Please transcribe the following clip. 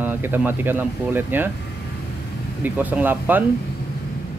Kita matikan lampu LED-nya di 08.